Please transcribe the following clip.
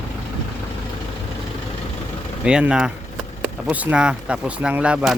Ayan na. Tapos na. Tapos na ang laban.